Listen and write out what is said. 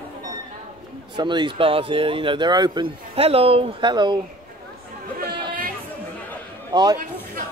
Some of these bars here, you know, they're open. Hello, hello. All right.